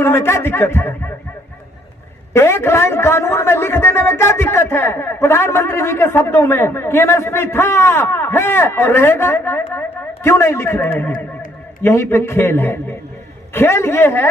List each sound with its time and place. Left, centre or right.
0.0 s a man's voice: left
2.3 s a man's voice: left